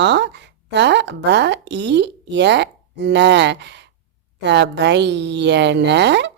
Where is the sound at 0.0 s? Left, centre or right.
Right.